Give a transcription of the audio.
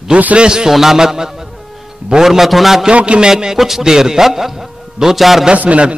दूसरे, सोना मत, बोर मत होना, क्योंकि मैं कुछ देर तक 2, 4, 10 मिनट।